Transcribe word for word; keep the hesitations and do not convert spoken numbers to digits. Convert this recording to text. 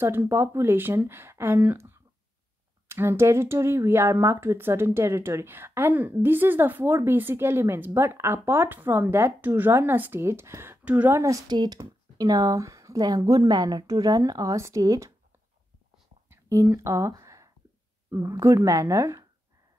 Certain population and and territory, we are marked with certain territory, and this is the four basic elements. But apart from that, to run a state to run a state in a good manner, to run a state in a good manner.